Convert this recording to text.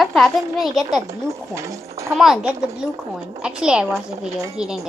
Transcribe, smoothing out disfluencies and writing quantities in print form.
What happens when you get that blue coin? Come on, get the blue coin. Actually, I watched the video. He didn't get.